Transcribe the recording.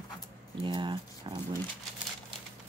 Yeah, probably.